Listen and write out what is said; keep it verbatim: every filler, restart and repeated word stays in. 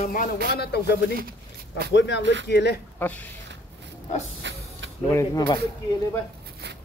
ꯃꯥꯅ ꯋꯥꯅ ꯇꯧꯖꯕꯅꯤ꯫ ꯀꯐꯣꯏ ꯃꯌꯥꯝ ꯂꯣꯏ ꯀꯦꯜꯂꯦ꯫ ꯑꯁ꯫ ꯑꯁ꯫ ꯂꯣꯏꯔꯦꯗꯅ ꯚꯥꯏ꯫ ꯂꯣꯏ ꯀꯦꯜꯂꯦ ꯚꯥꯏ꯫